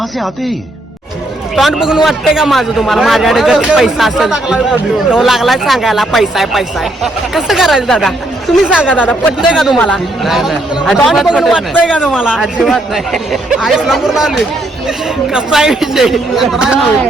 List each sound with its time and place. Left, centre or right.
1.5 s speech: centre